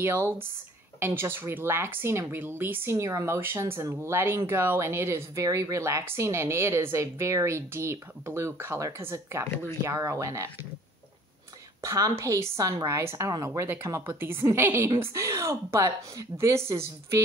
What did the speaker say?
Fields and just relaxing and releasing your emotions and letting go. And it is very relaxing, and it is a very deep blue color because it's got blue yarrow in it. Pompeii Sunrise. I don't know where they come up with these names, but this is